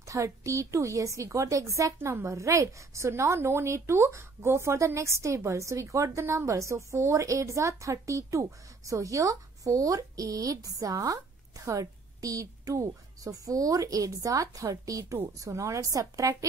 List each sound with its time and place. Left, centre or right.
0.0 s a woman's voice: right
2.0 s a woman's voice: right